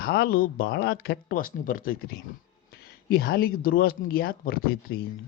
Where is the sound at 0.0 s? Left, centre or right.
Left.